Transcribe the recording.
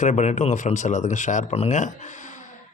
பண்ணிவிட்டு உங்கள் ஃப்ரெண்ட்ஸ் எல்லாத்துக்கும் ஷேர் பண்ணுங்கள்.